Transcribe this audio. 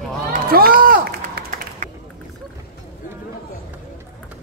좋아!